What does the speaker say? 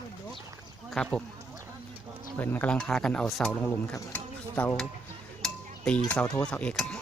ครับผม เพิ่นกำลังพากันเอาเสาลงหลุมครับ เสา ตีเสาโทเสาเอกครับ